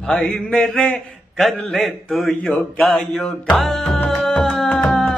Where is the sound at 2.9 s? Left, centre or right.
Centre.